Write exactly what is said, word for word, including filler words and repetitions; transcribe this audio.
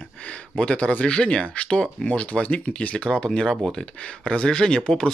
Вот это разрежение, что может возникнуть, если клапан не работает? Разрежение попросту